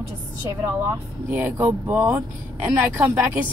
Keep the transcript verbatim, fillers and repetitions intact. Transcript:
Just shave it all off? Yeah, go bald. And I come back and